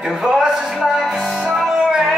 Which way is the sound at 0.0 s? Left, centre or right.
Centre.